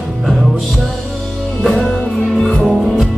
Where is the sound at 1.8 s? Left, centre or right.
Centre.